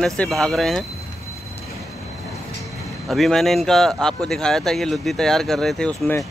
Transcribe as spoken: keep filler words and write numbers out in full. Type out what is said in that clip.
से भाग रहे हैं। अभी मैंने इनका आपको दिखाया था, ये लुद्दी तैयार कर रहे थे, उसमें।